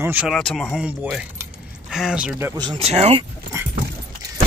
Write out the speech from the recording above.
Shout out to my homeboy Hazard that was in town.